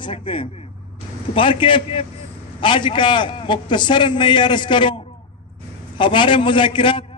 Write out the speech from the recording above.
सकते हैं। तो बहरकैफ आज का मुख्तसरन मैं ये अर्ज़ करूं, हमारे मुज़ाकरात।